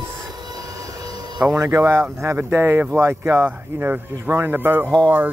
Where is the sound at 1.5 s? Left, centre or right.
Right.